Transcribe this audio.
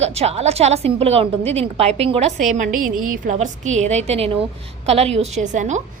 చాలా చాలా సింపుల్గా ఉంటుంది. దీనికి పైపింగ్ కూడా సేమ్ అండి. ఈ ఫ్లవర్స్కి ఏదైతే నేను కలర్ యూస్ చేశానో.